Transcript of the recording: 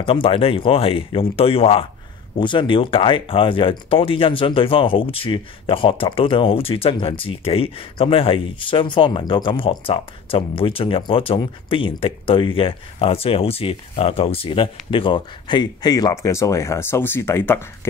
咁但係咧，如果係用對話互相了解嚇，又多啲欣賞對方嘅好處，又學習到對方嘅好處，增強自己，咁咧係雙方能夠咁學習，就唔會進入嗰種必然敵對嘅啊，即係好似啊舊時咧呢個希臘嘅所謂嚇修斯底德嘅。